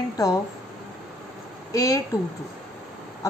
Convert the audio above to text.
Of A22।